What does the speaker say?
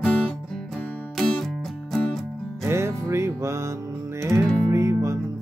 Everyone, everyone.